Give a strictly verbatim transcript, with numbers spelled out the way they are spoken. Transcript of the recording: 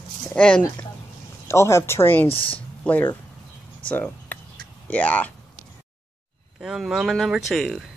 And I'll have trains later. So, yeah. Found mama number two.